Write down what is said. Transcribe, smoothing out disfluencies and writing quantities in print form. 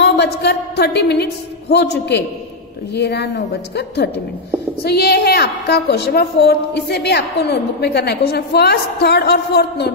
9:30 हो चुके। तो ये रहा 9:30। सो ये है आपका question number fourth. इसे भी आपको नोटबुक में करना है। Question first, third और फोर्थ।